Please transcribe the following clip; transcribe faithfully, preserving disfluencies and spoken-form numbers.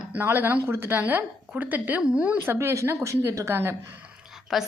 நாலு கணம் கொடுத்துட்டாங்க. கொடுத்துட்டு மூணு சப்டிவிஷனாக கொஷின் கேட்டிருக்காங்க. ஃபஸ்ட்.